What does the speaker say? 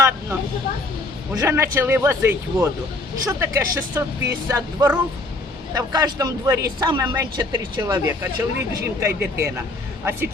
Ладно, вже почали возити воду. Що таке 650 дворов? Та в кожному дворі саме менше три чоловіка: чоловік, жінка і дитина. А